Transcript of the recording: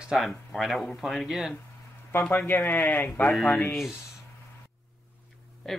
Time. Find out what we're playing again. Fun Pun Gaming! Bye, Punnies! Hey.